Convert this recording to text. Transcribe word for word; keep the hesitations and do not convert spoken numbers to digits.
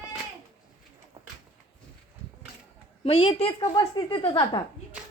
मग येतेच का बसते तिथंच आता?